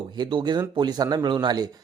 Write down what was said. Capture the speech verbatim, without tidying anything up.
हे दोघेजण पोलिसांना मिळून आले.